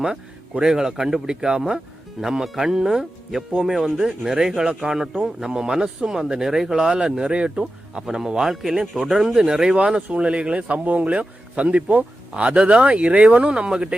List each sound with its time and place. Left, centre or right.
0.6 s speech: centre
2.2 s speech: centre
6.9 s speech: right
8.4 s speech: centre
9.4 s speech: centre